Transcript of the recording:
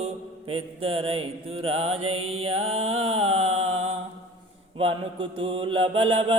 పెద్ద రైతు రాజయ్యా. వణుకుతూ లబలబ.